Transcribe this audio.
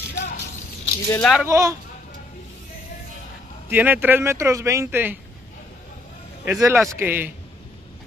Y de largo tiene 3 metros 20. Es de las que